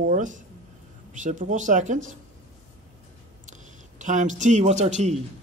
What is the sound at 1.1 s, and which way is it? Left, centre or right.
Speech, right.